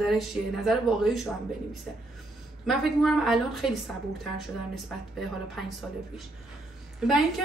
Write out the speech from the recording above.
چیه، نظر واقعیشو هم بنویسه. من فکر می‌کنم الان خیلی صبورتر شدم نسبت به حالا 5 سال پیش. و اینکه.